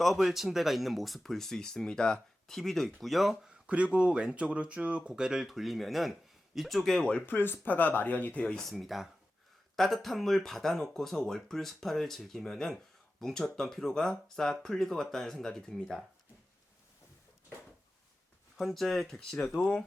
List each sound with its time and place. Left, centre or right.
0.0 s speech: centre
3.7 s speech: centre
7.3 s speech: left
8.7 s speech: centre
18.5 s speech: centre